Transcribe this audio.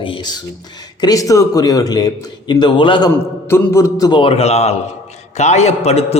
இயேசு. கிறிஸ்துவுக்குரியவர்களே, இந்த உலகம் துன்புறுத்துபவர்களால், காயப்படுத்து.